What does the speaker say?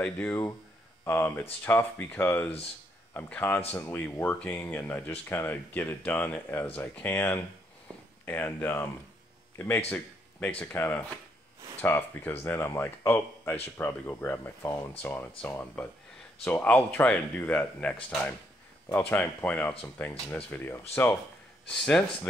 I do. It's tough because I'm constantly working and I just kind of get it done as I can. And it makes it kind of tough because then I'm like, oh, I should probably go grab my phone, so on and so on. But so I'll try and do that next time. But I'll try and point out some things in this video. So since